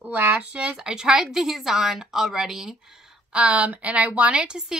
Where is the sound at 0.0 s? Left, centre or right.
Right.